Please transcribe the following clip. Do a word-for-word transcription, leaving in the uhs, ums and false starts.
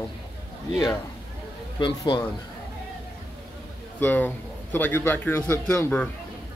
Yeah, it's been fun. So until I get back here in September.